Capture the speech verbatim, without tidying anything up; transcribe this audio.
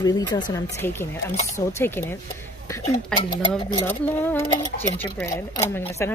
Really does, and I'm taking it. I'm so taking it. I love, love, love gingerbread. Oh my goodness. And